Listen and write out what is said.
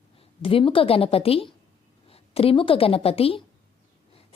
ద్విముఖ Ganapati, Trimukha Ganapati.